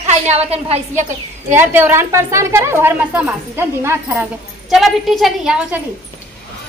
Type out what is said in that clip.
खाई ना आवत हन भैंसिया के, यार देवरान परेशान करे, ओहर मसा मासी, एकदम दिमाग खराब है। चला बिट्टी चली, आओ चली।